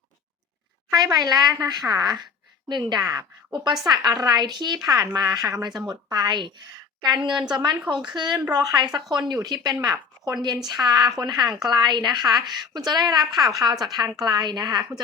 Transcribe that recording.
ไพ่ใบแรกนะคะหนึ่งดาบ อุปสรรคอะไรที่ผ่านมาค่ะกำลังจะหมดไป การเงินจะมั่นคงขึ้น รอใครสักคนอยู่ที่เป็นแบบคนเย็นชา คนห่างไกลนะคะ คุณจะได้รับข่าวคราวจากทางไกลนะคะคุณจะ